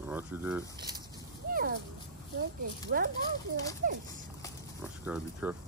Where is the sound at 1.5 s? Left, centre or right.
Right.